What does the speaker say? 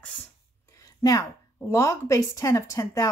Now, log base 10 of 10,000.